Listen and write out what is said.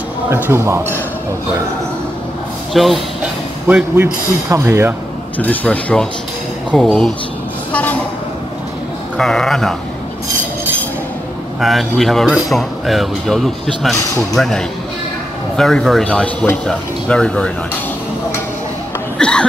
Until March. Okay. So we've come here to this restaurant called Karana. And we have a restaurant. There we go. Look, this man is called Rene. Very, very nice waiter. Very, very nice.